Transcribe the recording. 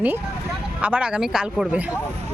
আবার আগামী কাল করবে।